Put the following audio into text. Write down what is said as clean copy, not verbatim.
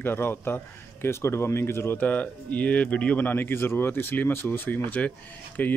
कर रहा होता कि इसको डिवॉर्मिंग की ज़रूरत है। ये वीडियो बनाने की ज़रूरत इसलिए महसूस हुई मुझे कि ये।